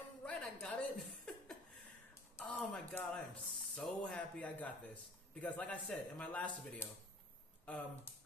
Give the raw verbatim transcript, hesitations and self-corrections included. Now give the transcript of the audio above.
Right, I got it. Oh my god, I am so happy I got this. Because like I said in my last video, um,